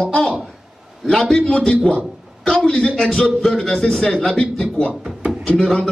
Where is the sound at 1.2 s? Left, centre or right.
Centre.